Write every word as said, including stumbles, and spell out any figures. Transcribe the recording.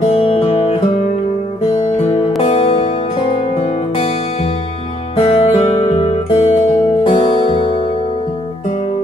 (no speech)